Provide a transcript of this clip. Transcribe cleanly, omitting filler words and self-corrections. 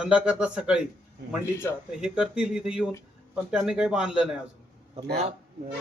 धंदा करतात सकाळी मंडीचा, तर हे करतील इथे येऊन, पण त्यांनी काही बांधलं नाही अजून. तर मग.